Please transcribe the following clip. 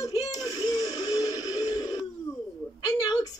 Pew, pew, pew, pew. And now.